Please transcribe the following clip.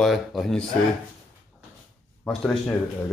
Lehni si. Máš tady ještě.